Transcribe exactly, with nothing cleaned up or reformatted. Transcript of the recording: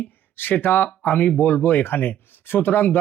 সেটা আমি বলবো এখানে। সুতরাং।